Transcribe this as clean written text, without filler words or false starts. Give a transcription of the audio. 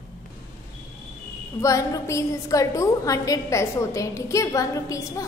1 rupees equal to 100 पैसे होते हैं, ठीक है। 1 रुपीज में।